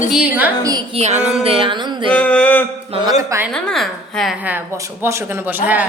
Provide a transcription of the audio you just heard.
কি মা, কি কি আনন্দে আনন্দে মামাকে পায় না না। হ্যাঁ হ্যাঁ, বসো বসো, কেন বসো। হ্যাঁ।